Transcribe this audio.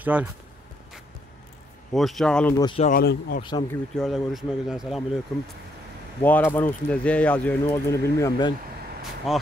Hoşça kalın, dostça kalın. Akşamki videoda görüşmek üzere. Selamünaleyküm. Bu arabanın üstünde Z yazıyor. Ne olduğunu bilmiyorum ben.